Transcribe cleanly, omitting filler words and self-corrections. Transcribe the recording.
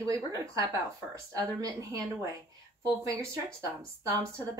We're going to clap out first. Other mitten hand away. Full finger stretch thumbs. Thumbs to the